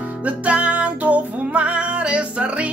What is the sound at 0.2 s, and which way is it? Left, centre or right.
Music, right.